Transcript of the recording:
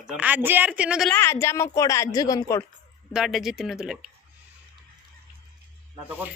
ಅಜ್ಜಿ ಯಾರು ತಿನ್ನೋದಿಲ್ಲ, ಅಜ್ಜಮ್ಮ ಕೊಡು, ಅಜ್ಜಿಗೊಂದು ಕೊಡು. ದೊಡ್ಡ ಅಜ್ಜಿ ತಿನ್ನೋದಿಲ್ಲ. ನಾ ತಗೋ.